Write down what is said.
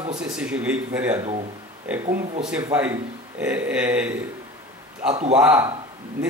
Você seja eleito vereador, como você vai atuar